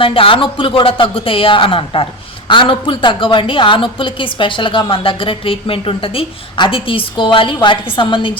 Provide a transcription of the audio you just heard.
ఆ నొప్పులు కూడా తగ్గుతాయా అని అంటారు. ఆ నొప్పులు తగ్గవండి. ఆ నొప్పులకి స్పెషల్గా మన దగ్గర ట్రీట్మెంట్ ఉంటుంది, అది తీసుకోవాలి. వాటికి సంబంధించిన.